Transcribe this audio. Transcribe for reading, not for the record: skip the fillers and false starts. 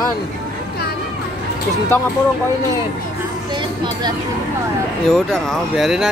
Terus entong apa dong kau ini? 15.000. Ya udah nggak mau, biarin.